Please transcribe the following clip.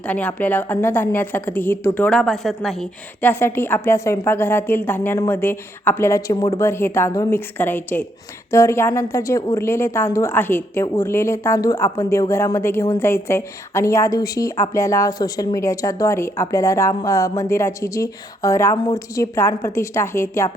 आणि आपल्याला अन्नधान्याचा कधीही तुटवडा भासत नाही. त्यासाठी आपल्या स्वयंपाकघरातील धान्यांमध्ये आपल्याला चिमूटभर हे तांदूळ मिक्स करायचे आहेत. तर यानंतर जे उरलेले तांदूळ आहेत ते उरलेले तांदूळ आपण देवघरामध्ये घेऊन जायचं आहे आणि या दिवशी आपल्याला सोशल मीडियाच्याद्वारे आपल्याला राम मंदिराची जी राममूर्तीची प्राणप्रतिष्ठा आहे ती.